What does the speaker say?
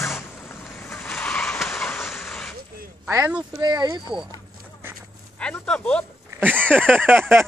Aí é no freio aí, pô. É no tambor.